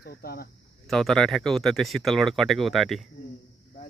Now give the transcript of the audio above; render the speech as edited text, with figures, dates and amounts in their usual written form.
चौतारा ठ्याक्कै उता त्यो शीतलबाट कटेको उतापट्टि।